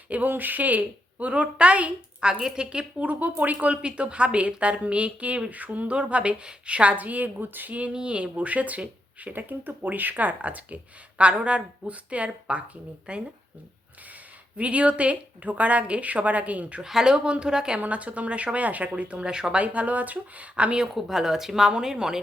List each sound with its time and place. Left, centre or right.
0.3 s speech: right
1.3 s a woman's voice: right
5.9 s a woman's voice: right
6.9 s speech: right
7.7 s a woman's voice: right
9.3 s speech: right
11.2 s a woman's voice: right
14.6 s a woman's voice: right
16.8 s a woman's voice: centre
17.7 s a woman's voice: right
19.6 s a woman's voice: right
20.9 s speech: centre